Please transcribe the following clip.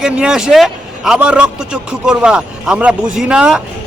নিয়ে এসে আবার রক্তচক্ষু করবা, আমরা বুঝি না।